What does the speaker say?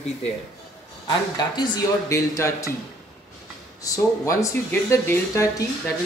Be there, and that is your delta T. So once you get the delta T, that